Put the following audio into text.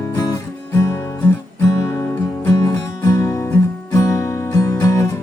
(no speech)